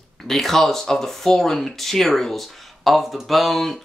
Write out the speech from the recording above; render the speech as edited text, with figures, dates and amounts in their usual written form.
Because of the foreign materials of the bone.